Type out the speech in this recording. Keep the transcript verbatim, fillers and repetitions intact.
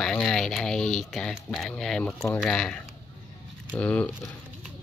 Bạn ơi, đây các bạn ơi, một con rà. Ừ.